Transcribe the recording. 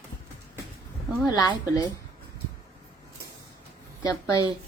โอ้ยหลายไปเลย จะไป